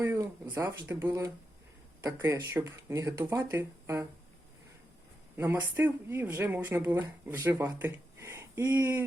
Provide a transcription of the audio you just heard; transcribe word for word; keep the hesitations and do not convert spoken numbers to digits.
Завжди було таке, щоб не готувати, а намастив, і вже можна було вживати. І